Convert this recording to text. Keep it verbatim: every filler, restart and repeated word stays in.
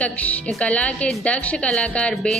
कला के दक्ष कलाकार।